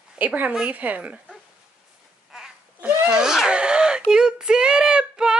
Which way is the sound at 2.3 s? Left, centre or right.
Centre.